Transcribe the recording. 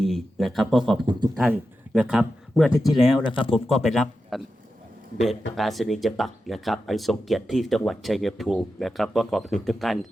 นะครับ ก็ขอบคุณทุกท่านนะครับ เมื่ออาทิตย์ที่แล้วนะครับ ผมก็ไปรับ เบตประกาศนียบัตรนะครับอันทรงเกียรติที่จังหวัดชัยภูมินะครับ ก็ขอบคุณทุกท่าน